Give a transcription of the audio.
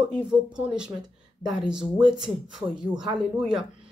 Evil punishment that is waiting for you. Hallelujah.